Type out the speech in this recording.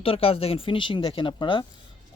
সুতোর কাজ দেখেন, ফিনিশিং দেখেন আপনারা।